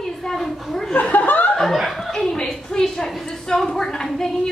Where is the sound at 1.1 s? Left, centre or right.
Left.